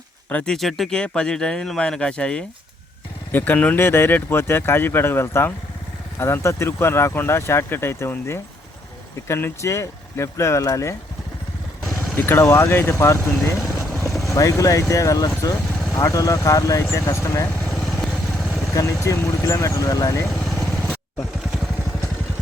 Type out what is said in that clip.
ప్రతి చెట్టుకి 10 డజన్లు మాయన కాశాయి. ఇక్కడ నుండి డైరెక్ట్ పోతే కాజీపేటకు వెళ్తాం. అదంతా తిరుక్కొని రాకుండా షార్ట్ కట్ అయితే ఉంది. ఇక్కడ నుంచి లెఫ్ట్లో వెళ్ళాలి. ఇక్కడ వాగు అయితే పారుతుంది. బైకులో అయితే వెళ్ళొచ్చు, ఆటోలో కార్లో అయితే కష్టమే. ఇక్కడ నుంచి 3 కిలోమీటర్లు వెళ్ళాలి.